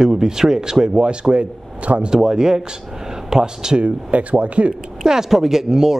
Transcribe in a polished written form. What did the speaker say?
It would be 3x squared y squared times dy dx plus 2xy cubed. Now that's probably getting more